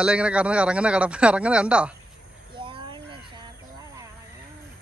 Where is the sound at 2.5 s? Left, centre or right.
Centre.